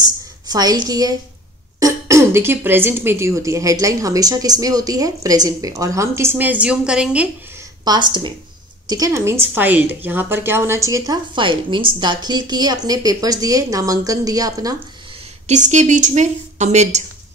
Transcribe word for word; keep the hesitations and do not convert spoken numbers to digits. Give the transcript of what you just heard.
File की है। देखिए प्रेजेंट में दी होती है हेडलाइन, हमेशा किस में होती है? प्रेजेंट में, और हम किस में एज्यूम करेंगे? पास्ट में, ठीक है ना। मीन्स फाइल्ड, यहाँ पर क्या होना चाहिए था? फाइल मीन्स दाखिल किए, अपने पेपर्स दिए, नामांकन दिया अपना, किसके बीच में? अमिड।